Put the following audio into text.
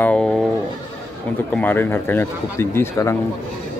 Kalau untuk kemarin harganya cukup tinggi, sekarang.